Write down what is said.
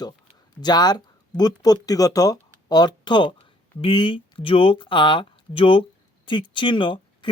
যার ব্যুৎপত্তিগত অর্থ বি যোগ আ যোগ চিহ্ন।